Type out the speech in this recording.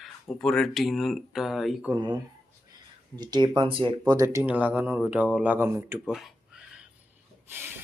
উপরের টিনটা ই করবো, যে টেপ আনছি এক পদের টিনে লাগানোর, ওইটাও লাগামো একটু পর।